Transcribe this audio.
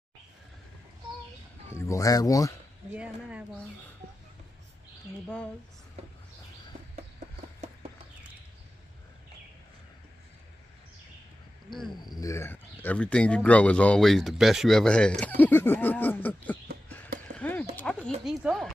You gonna have one? Yeah, I'm gonna have one. Any bugs? Mm. Yeah. Everything you grow is always the best you ever had. Wow. I can eat these all.